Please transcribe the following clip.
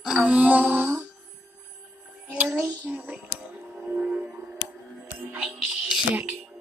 Really? I can't.